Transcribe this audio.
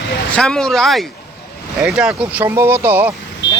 Samurai, এটা খুব সম্ভবত।